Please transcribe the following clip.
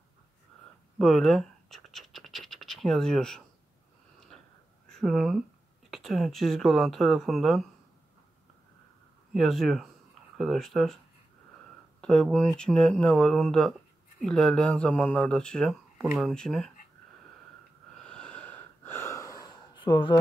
Böyle çık çık çık çık çık çık yazıyor. Şunun iki tane çizgi olan tarafından yazıyor arkadaşlar. Tabi bunun içinde ne var onu da ilerleyen zamanlarda açacağım. Bunların içine. Sonra.